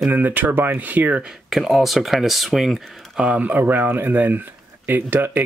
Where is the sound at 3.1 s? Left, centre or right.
Right.